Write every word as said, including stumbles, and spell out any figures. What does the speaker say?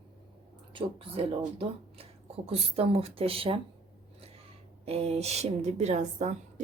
Çok güzel oldu. Kokusu da muhteşem. Ee, şimdi birazdan.